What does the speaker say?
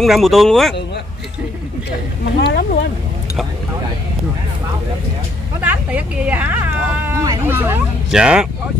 Ra mùi tương luôn á. Mà ngon lắm luôn. Có đám tiệc gì hả? Dạ.